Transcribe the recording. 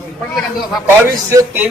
2223.